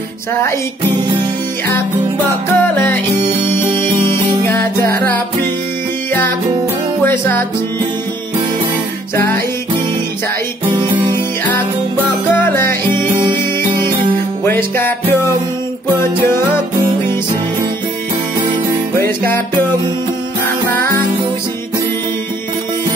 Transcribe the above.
Saiki aku mbok goleki, ngajak rabi aku wis aji. Saiki aku mbok goleki, wis kadung bojoku isi, wis kadung anakku siji.